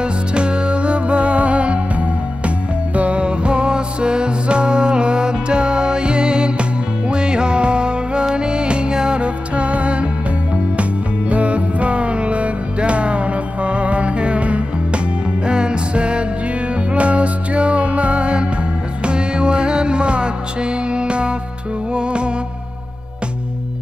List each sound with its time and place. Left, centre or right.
0.0 s music: right